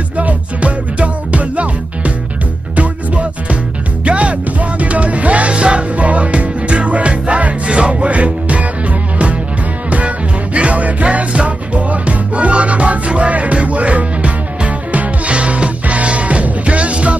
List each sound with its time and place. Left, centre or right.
0.2 s music: right
9.8 s music: right